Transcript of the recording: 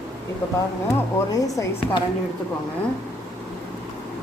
இப்போ பாருங்கள், ஒரே சைஸ் கரண்டி எடுத்துக்கோங்க.